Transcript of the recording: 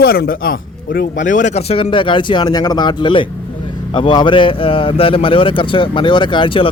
ുണ്ട്. ഒരു മലയോര കർഷകന്റെ കാഴ്ചയാണ് ഞങ്ങളുടെ നാട്ടിലല്ലേ. അപ്പോൾ അവരെ എന്തായാലും മലയോര കാഴ്ചകളൊക്കെ.